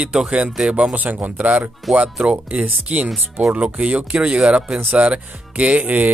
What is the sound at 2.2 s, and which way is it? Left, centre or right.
Speech, right.